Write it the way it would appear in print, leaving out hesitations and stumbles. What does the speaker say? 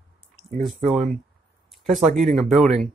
This feeling tastes like eating a building.